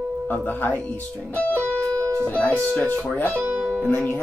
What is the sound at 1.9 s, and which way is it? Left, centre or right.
Music, right.